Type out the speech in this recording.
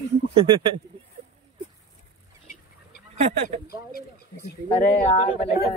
अरे यार।